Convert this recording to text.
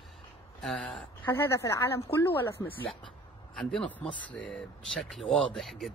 هل هذا في العالم كله ولا في مصر؟ لا، عندنا في مصر بشكل واضح جدا.